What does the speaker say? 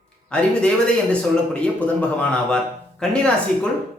அறிவு தேவதை என்று சொல்லக்கூடிய புதன் பகவான் ஆவார். கன்னிராசிக்குள்